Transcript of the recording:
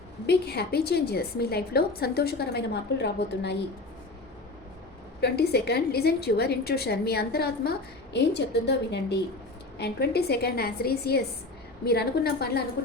Big happy changes. మీ లైఫ్లో సంతోషకరమైన మార్పులు రాబోతున్నాయి. 22nd, listen to your intuition. మీ అంతరాత్మ ఏం చెప్తుందో వినండి. And 22nd answer is yes. మీరు అనుకున్న పనులు అనుకున్న.